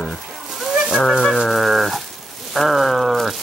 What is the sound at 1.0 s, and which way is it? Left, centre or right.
Speech, centre.